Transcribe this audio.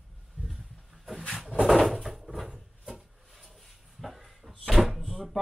Så.